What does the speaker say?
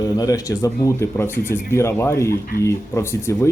Нарешті забути про всі ці збір аварії і про всі ці.